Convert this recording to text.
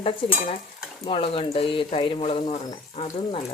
അടച്ചിരിക്കണ മുളകുണ്ട്, ഈ തൈര് മുളകെന്ന് പറയുന്നത്, അതും നല്ല.